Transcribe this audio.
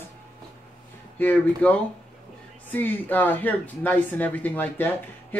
Here we go. See, here nice and everything like that.